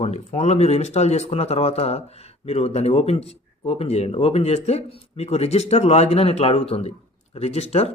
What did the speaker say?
ఫోన్లో మీరు ఇన్స్టాల్ చేసుకున్న తర్వాత మీరు దాన్ని ఓపెన్ చేయండి. ఓపెన్ చేస్తే మీకు రిజిస్టర్ లాగిన్ అని ఇట్లా అడుగుతుంది. రిజిస్టర్.